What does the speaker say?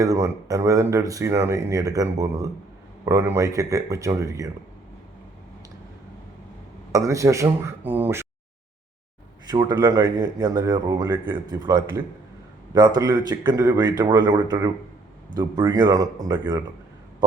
മോൻ അൻവേദന്റെ ഒരു സീനാണ് ഇനി എടുക്കാൻ പോകുന്നത്. അവിടെ അവന് മൈക്കൊക്കെ വെച്ചുകൊണ്ടിരിക്കുകയാണ്. അതിനുശേഷം ഷൂട്ടെല്ലാം കഴിഞ്ഞ് ഞാൻ നേരെ റൂമിലേക്ക് എത്തി. ഫ്ലാറ്റിൽ രാത്രിയിൽ ഒരു ചിക്കന്റെ ഒരു വെജിറ്റബിളെല്ലാം കൂടി ഇട്ടൊരു ഇത് പുഴുങ്ങിയതാണ് ഉണ്ടാക്കിയത് കേട്ടോ.